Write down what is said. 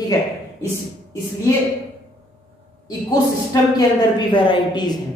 ठीक है, इसलिए इकोसिस्टम के अंदर भी वैरायटीज हैं।